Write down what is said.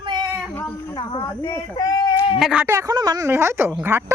হ্যাঁ, ঘাটে এখনো মান হয়তো ঘাটটা।